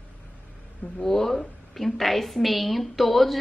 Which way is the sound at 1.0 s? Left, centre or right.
Centre.